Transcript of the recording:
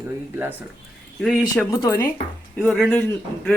ఇగో ఈ గ్లాసుడు, ఇగో ఈ చెంబుతోని ఇగో రెండు.